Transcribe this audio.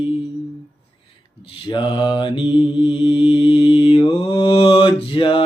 Johnny, oh.